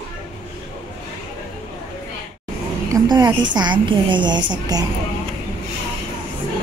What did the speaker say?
咁都有啲散叫嘅嘢食嘅。